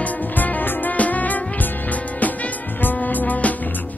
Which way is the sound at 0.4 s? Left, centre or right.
Left.